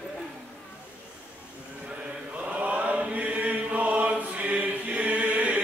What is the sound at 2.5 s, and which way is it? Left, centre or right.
Chant, right.